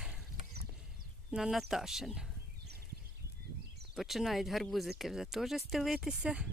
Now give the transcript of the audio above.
На Наташин. Починають гарбузики вже теж стелитися.